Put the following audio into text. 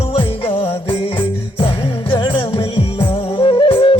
വൈകാതെ സങ്കടമെല്ലാം.